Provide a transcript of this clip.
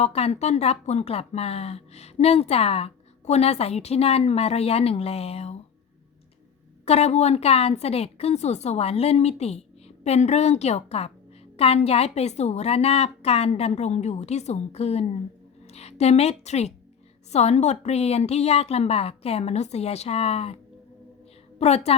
การต้อนรับคุณกลับมา เนื่องจากคุณอาศัยอยู่ที่นั่นมาระยะหนึ่งแล้ว กระบวนการเสด็จขึ้นสู่สวรรค์เลื่อนมิติ เป็นเรื่องเกี่ยวกับการย้ายไปสู่ระนาบการดำรงอยู่ที่สูงขึ้น The Matrix สอนบทเรียนที่ยากลำบากแก่มนุษยชาติ โปรดจำ